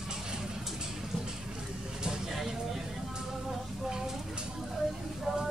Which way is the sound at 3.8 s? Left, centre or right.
Centre.